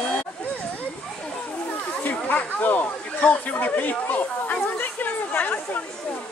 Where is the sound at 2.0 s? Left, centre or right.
Left.